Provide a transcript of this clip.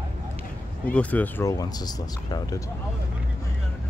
We'll go through this row once it's less crowded.